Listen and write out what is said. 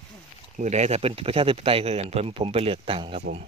มื้อใดถ้าเป็นประชาธิปไตยเขาเอิ้นผมไปเลือกตั้งครับผม